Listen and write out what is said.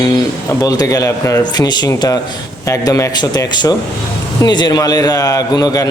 বলতে গেলে আপনার ফিনিশিংটা একদম 100-তে 100। নিজের মালের গুণগান।